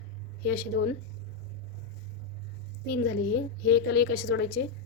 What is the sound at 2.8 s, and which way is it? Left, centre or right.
A woman's voice, left.